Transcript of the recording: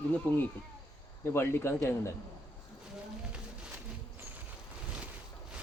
ഇതിങ്ങനെ പൊങ്ങിക്കും. പിന്നെ വള്ളിക്കാണ് കിഴങ്ങുണ്ടാകും.